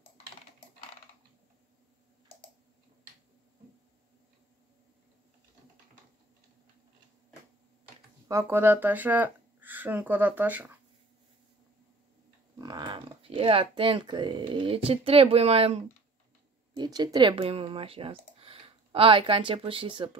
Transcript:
Fac o dată așa și încă o dată așa. Mamă, fii atent că e ce trebuie mai... E ce trebuie, mă, mașina asta. Ai, că a început și să plouă.